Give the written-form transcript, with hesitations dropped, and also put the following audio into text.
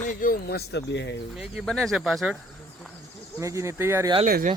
કેવું મસ્ત બે. મેગી બને છે પાછળ, મેગીની તૈયારી હાલે છે.